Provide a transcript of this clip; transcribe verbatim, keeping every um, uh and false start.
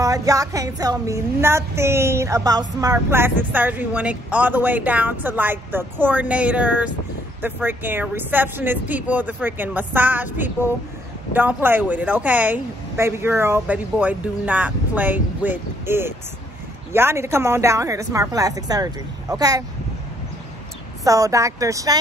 Y'all can't tell me nothing about Smart Plastic Surgery when it all the way down to like the coordinators, the freaking receptionist people, the freaking massage people. Don't play with it, okay? Baby girl, baby boy, do not play with it. Y'all need to come on down here to Smart Plastic Surgery, okay? So Doctor Shane.